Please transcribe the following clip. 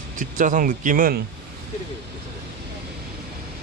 뒷좌석 느낌은.